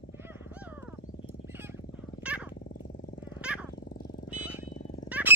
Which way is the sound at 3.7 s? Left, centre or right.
Left.